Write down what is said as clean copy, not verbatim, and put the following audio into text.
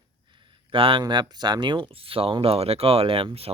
กลางนะครับ 3 นิ้ว 2 ดอกแล้วก็แหลม